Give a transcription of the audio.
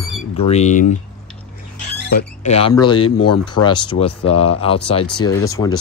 Green. But yeah, I'm really more impressed with outside Sealy. This one just